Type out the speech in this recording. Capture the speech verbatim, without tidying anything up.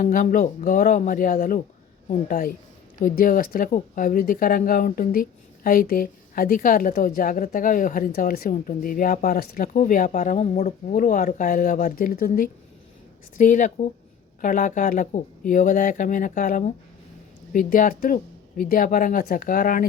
సంఘంలో గౌరవ మర్యాదలు ఉంటాయి. ఉద్యోగస్తులకు అభివృద్ధికరంగా ఉంటుంది. అయితే అధికారులతో జాగ్రత్తగా వ్యవహరించవలసి ఉంటుంది. వ్యాపారస్తులకు వ్యాపారము మూడు పువ్వులు ఆరు కాయలుగా వర్ధిల్లుతుంది. స్త్రీలకు, కళాకారులకు యోగదాయకమైన కాలము. విద్యార్థులు విద్యాపరంగా చక్కగా రాణి.